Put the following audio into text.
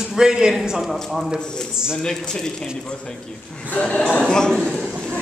Radiating his omnipotence. The Nick Titty Candy Bar, thank you.